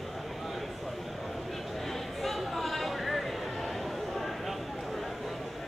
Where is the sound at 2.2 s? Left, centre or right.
Centre.